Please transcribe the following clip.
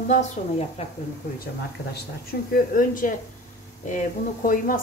Ondan sonra yapraklarını koyacağım arkadaşlar. Çünkü önce bunu koymaz.